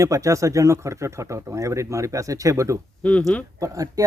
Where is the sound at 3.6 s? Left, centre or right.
Right.